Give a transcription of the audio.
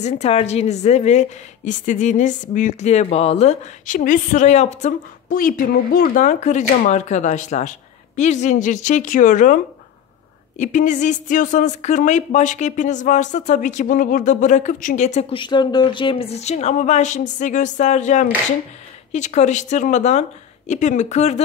Sizin tercihinize ve istediğiniz büyüklüğe bağlı. Şimdi 3 sıra yaptım. Bu ipimi buradan kıracağım arkadaşlar. Bir zincir çekiyorum. İpinizi istiyorsanız kırmayıp başka ipiniz varsa tabii ki bunu burada bırakıp, çünkü etek uçlarını da öreceğimiz için, ama ben şimdi size göstereceğim için hiç karıştırmadan ipimi kırdım.